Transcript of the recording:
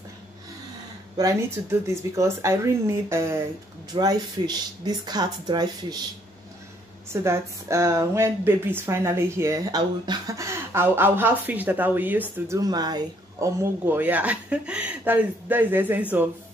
But I need to do this because I really need a dry fish, this cat dry fish, so that when baby is finally here, I'll have fish that I will use to do my omugwo. Yeah, that is the essence of.